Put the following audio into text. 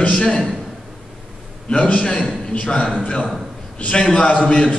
Shame. No shame in trying and failing. The shame lies in being